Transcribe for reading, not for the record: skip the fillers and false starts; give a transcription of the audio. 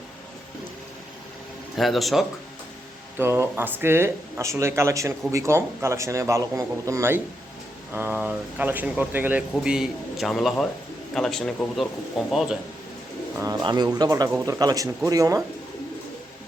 হ্যাঁ দর্শক, তো আজকে আসলে কালেকশন খুবই কম, কালেকশনে ভালো কোনো কবুতর নাই। আর কালেকশন করতে গেলে খুবই ঝামেলা হয়, কালেকশনে কবুতর খুব কম পাওয়া যায়। আর আমি উল্টাপাল্টা কবুতর কালেকশন করিও না।